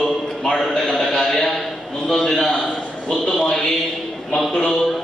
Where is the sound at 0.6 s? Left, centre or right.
Centre.